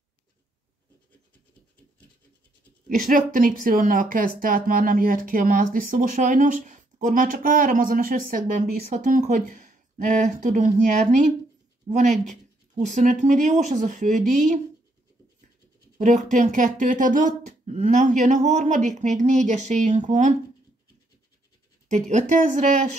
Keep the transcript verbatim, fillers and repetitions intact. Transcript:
És rögtön Y-nal kezd, tehát már nem jöhet ki a mázli szó sajnos. Akkor már csak három azonos összegben bízhatunk, hogy e, tudunk nyerni. Van egy huszonöt milliós, az a fődíj. Rögtön kettőt adott. Na, jön a harmadik, még négy esélyünk van. Egy ötezres.